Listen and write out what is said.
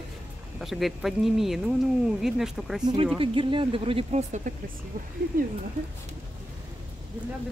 Даша говорит, подними. Ну-ну, видно, что красиво. Ну, вроде как гирлянды, вроде просто так красиво. Не знаю. Гирлянды.